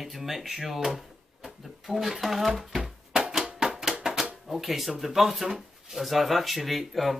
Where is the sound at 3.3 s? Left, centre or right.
Centre.